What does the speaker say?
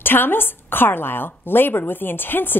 Thomas Carlyle labored with the intensity